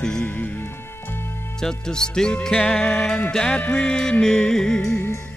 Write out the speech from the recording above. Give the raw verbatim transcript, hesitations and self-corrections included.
Just the still can that we need.